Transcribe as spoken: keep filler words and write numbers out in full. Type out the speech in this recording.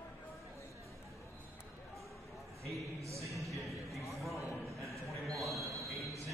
Hayden Zinkin dethroned at twenty-one. Hayden.